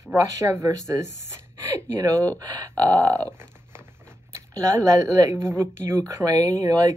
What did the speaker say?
Russia versus, you know, like Ukraine, you know, like.